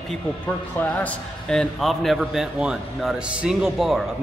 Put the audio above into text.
People per class, and I've never bent one, not a single bar. I've